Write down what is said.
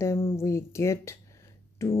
Them we get two.